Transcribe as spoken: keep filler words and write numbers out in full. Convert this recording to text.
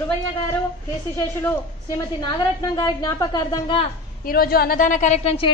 గురువయ్య గారు, కీర్తిశేషులు శ్రీమతి నాగరత్నం గారి జ్ఞాపకార్థంగా ఈరోజు అన్నదాన కార్యక్రమం.